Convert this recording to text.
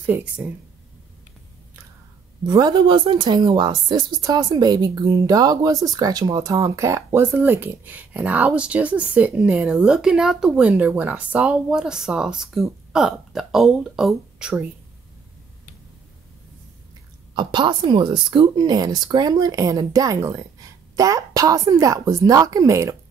Fixin'. Brother was untangling while sis was tossin' baby, Goon dog was a scratchin' while Tom Cat was a lickin', and I was just a sittin' and a lookin' out the winder when I saw what I saw scoot up the old oak tree. A possum was a scootin' and a scrambling and a dangling. That possum that was knocking made 'em.